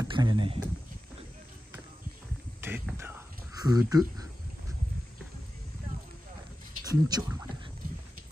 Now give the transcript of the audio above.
って感じだね。出た。古っ。緊張まで。